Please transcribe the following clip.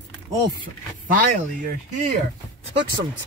Oh, finally, you're here. Took some